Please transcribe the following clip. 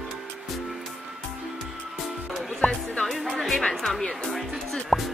我不太知道，因为这是黑板上面的，这字。